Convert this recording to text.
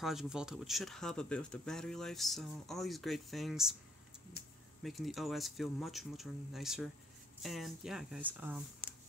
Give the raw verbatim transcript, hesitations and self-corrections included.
Project Volta, which should help a bit with the battery life. So all these great things, making the O S feel much, much more nicer. And yeah, guys, um,